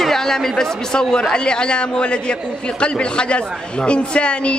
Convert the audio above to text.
الإعلام اللي بس بيصور، الإعلام هو الذي يكون في قلب الحدث، إنساني.